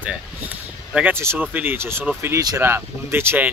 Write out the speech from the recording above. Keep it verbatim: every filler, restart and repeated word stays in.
Ragazzi, sono felice, sono felice, era un decennio.